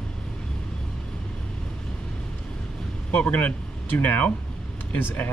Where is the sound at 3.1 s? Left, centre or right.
Left.